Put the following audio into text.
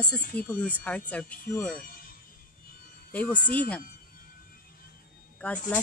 Blesses people whose hearts are pure. They will see him. God bless.